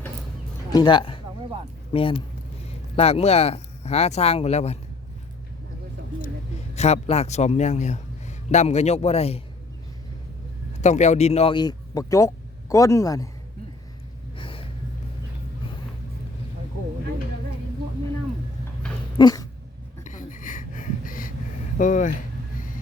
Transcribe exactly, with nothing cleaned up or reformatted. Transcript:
นี่ละ แม่น ลากเมื่อหาสร้างหมดแล้วบัด ครับลากสอมอย่างเดียว ดำก็ยกบ่ได้ ต้องไปเอาดินออกอีกบักจกก้นบัดนี้ โอ้ย